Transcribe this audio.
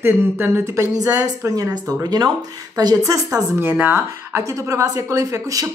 Ty peníze splněné s tou rodinou. Takže cesta změna, ať je to pro vás jakkoliv jako.